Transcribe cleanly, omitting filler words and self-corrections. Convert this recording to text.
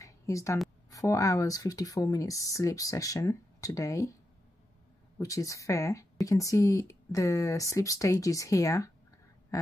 He's done 4 hours 54 minutes sleep session today, which is fair. You can see the sleep stages here.